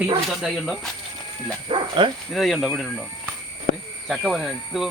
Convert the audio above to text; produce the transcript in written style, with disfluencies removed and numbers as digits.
ഈ തൈയുണ്ടോ? ഇല്ല. ഇതിന് തൈയുണ്ടോ? ഇവിടെ ഉണ്ടോ? ചക്ക പോലെ ഇത്.